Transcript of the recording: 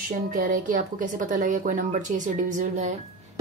कह रहा है कि आपको कैसे पता लगेगा कोई नंबर 6 से डिविजिबल है।